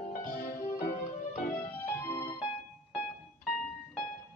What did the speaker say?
(no speech)